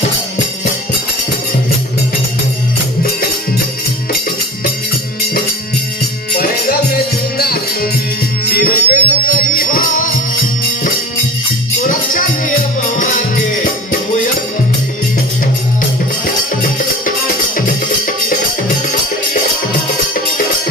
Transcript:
पैर में जूता टोपी सिर पे लगई हा, सुरक्षा नियम के तू अपनई।